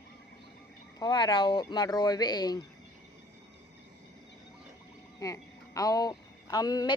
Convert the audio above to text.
เพราะว่าเรามาโรยไว้เอง เนี่ยเอาเม็ด